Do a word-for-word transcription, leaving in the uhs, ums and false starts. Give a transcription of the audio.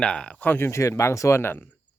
ความชุ่มชื้นบางส่วนนั้น